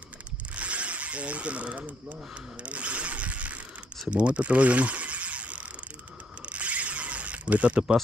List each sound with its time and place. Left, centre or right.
0.6 s speech: right
2.6 s ratchet: right
4.1 s speech: right
6.5 s a sound: right